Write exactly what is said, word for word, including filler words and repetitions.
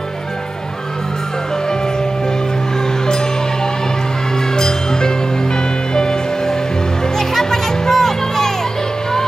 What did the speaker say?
¡Deja para el postre!